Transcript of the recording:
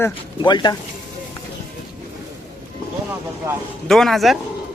गोल्टा 2000.